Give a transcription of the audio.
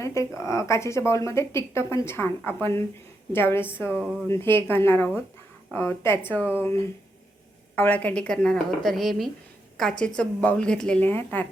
ते काचेच्या बाउलमध्ये टिकतं पण छान. आपण ज्यावेळेस हे घालणार आहोत, त्याचं आवळा कँडी करणार आहोत, तर हे मी काचेचं बाउल घेतलेले आहे. त्यात.